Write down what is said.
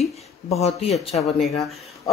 बहुत ही अच्छा बनेगा।